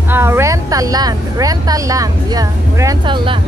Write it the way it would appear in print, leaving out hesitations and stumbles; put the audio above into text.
Rental land. Rental land. Yeah, rental land.